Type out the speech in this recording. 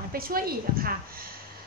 ไปช่วยอีกอะค่ะ